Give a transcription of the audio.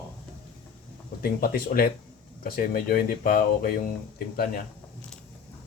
Kunting patis ulit kasi medyo hindi pa okay yung timpla niya.